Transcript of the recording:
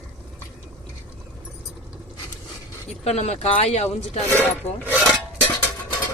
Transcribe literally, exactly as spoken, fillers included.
இப்போ நம்ம காய் அவிஞ்சிட்டான்னு பார்ப்போம்.